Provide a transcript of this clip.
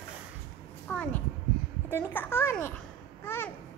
อ้อนเนี่ยตัวนี้ก็อ้อนเนี่ยอ้อน